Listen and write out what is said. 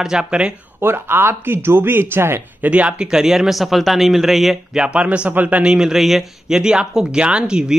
जाप करें और आपकी जो भी इच्छा है, यदि आपके करियर में सफलता नहीं मिल रही है, व्यापार में सफलता नहीं मिल रही है, यदि आपको ज्ञान की।